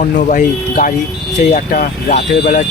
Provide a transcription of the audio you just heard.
পণ্যবাহী গাড়ি সেই একটা রাতের বেলা।